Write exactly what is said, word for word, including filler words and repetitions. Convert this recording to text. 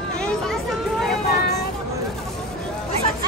Thank you so much.